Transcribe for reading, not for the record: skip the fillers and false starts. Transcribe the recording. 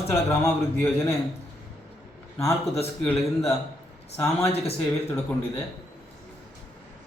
ಧರ್ಮಸ್ಥಳ ಗ್ರಾಮಾಭಿವೃದ್ಧಿ ಯೋಜನೆ 4 ದಶಕಗಳಿಂದ ಸಾಮಾಜಿಕ ಸೇವೆಯಲ್ಲಿ ತೊಡಕೊಂಡಿದೆ.